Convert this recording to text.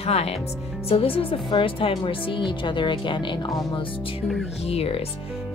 Times. So this is the first time we're seeing each other again in almost 2 years.